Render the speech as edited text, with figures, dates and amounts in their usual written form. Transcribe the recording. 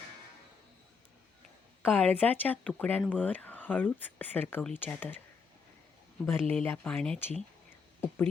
काळजाच्या तुकड्यांवर हळूच सरकवली चादर. भरलेल्या पाण्याची उपडी.